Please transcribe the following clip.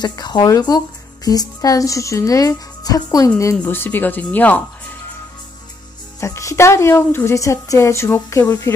결국 비슷한 수준을 찾고 있는 모습이거든요. 자, 키다리형 도지 차트에 주목해 볼 필요.